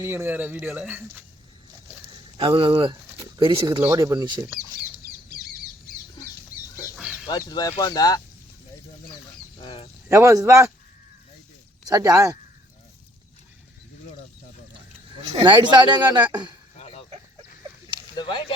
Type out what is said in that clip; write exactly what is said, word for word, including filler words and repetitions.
நீ எனக்கு வீடியோவில். அவங்க அவங்க பெரிய சீக்கிரத்தில் ஓடிய பண்ணிச்சு. வாட்ச் எப்போ வந்தா? எப்போ சித்தப்பா சாப்பிட்டியா? நைட்டு சாப்பிட்டேங்க. இந்த பையன்.